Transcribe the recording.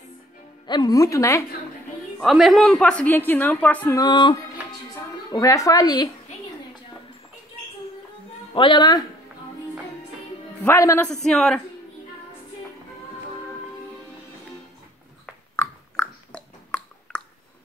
É muito, né? Ó, meu irmão, não posso vir aqui não, posso não. O véio foi ali. Olha lá. Vale, minha Nossa Senhora.